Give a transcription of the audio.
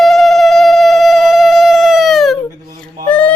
(no speech)